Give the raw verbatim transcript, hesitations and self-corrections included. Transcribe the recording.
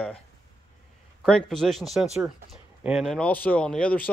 Uh, crank position sensor, and then also on the other side.